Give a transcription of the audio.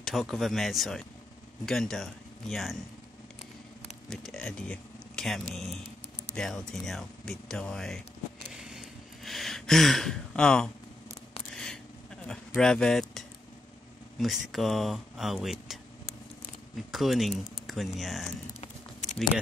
Talk of a Mad Sword. Ganda yan. With Eddie, Cammy, Belle, Bitoy. Oh. Rabbit, Musiko, Awit. Kuning ko niyan. Bigas.